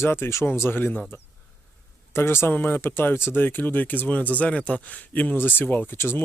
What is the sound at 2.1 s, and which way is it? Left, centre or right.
Speech, left.